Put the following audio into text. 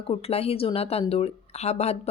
कुठलाही जुना तांदूळ हा भात.